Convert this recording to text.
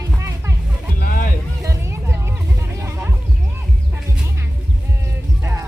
เลย